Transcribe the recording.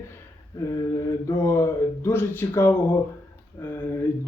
До дуже цікавого.